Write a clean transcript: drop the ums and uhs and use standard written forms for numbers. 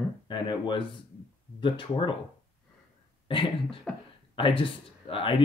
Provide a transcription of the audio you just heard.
And it was the Tortle. And I